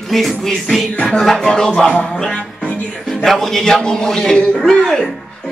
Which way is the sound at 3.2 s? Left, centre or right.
Centre.